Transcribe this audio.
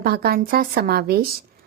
भागांचा समावेश.